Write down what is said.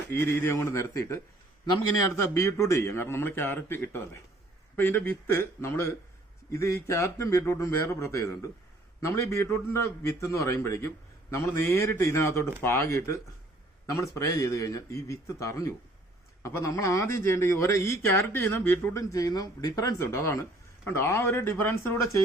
ഈ രീതി അങ്ങോട്ട് നിർത്തിയിട്ട് നമുക്കിനി അടുത്ത ബീട്രൂട്ട് ചെയ്യാം. കാരണം നമ്മൾ ക്യാരറ്റ് ഇട്ടതല്ലേ. അപ്പോൾ ഇതിന്റെ വിത്ത് നമ്മൾ ഇത് ഈ ക്യാരറ്റും ബീട്രൂട്ടും വേറെ പ്രത്യേകതയുണ്ട്. നമ്മൾ ഈ ബീട്രൂട്ടിന്റെ വിത്ത് എന്ന് പറയുമ്പോഴേക്കും നമ്മൾ നേരിട്ട് ഇതിനകത്തോട്ട് പാകിയിട്ട് നമ്മൾ സ്പ്രേ ചെയ്ത് കഴിഞ്ഞാൽ ഈ വിത്ത് തറഞ്ഞു പോകും. അപ്പോൾ നമ്മൾ ആദ്യം ചെയ്യേണ്ട ഈ ക്യാരറ്റ് ചെയ്യുന്ന ബീട്രൂട്ടും ചെയ്യുന്ന ഡിഫറൻസ് ഉണ്ട്. അതാണ് കണ്ടോ, ആ ഒരു ഡിഫറൻസിലൂടെ.